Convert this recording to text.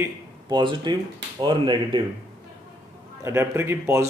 Positive और negative, adapter की positive.